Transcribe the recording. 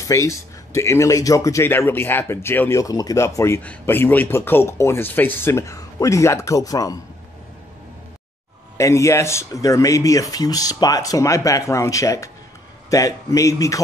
Face to emulate Joker J. That really happened. Jay O'Neal can look it up for you. But he really put coke on his face. Where did he got the coke from? And yes, there may be a few spots on my background check that may be